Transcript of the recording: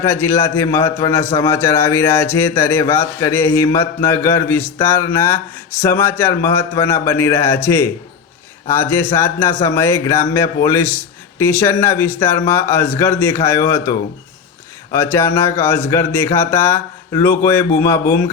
જિલ્લાથી મહત્વના સમાચાર આવી રહ્યા છે. ત્યારે વાત કરીએ હિંમતનગર વિસ્તારના સમાચાર મહત્વના બની રહ્યા છે. આજે સાંજના સમયે ગ્રામ્ય પોલીસ સ્ટેશનના વિસ્તારમાં અજગર દેખાયો હતો. અચાનક અજગર દેખાતા લોકોએ બૂમાબૂમ.